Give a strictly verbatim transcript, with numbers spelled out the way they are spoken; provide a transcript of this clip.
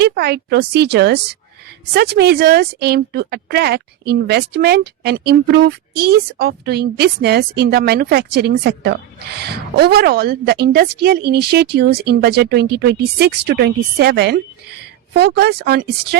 Simplified procedures. Such measures aim to attract investment and improve ease of doing business in the manufacturing sector. Overall, the industrial initiatives in Budget twenty twenty-six to twenty-seven focus on strengthening.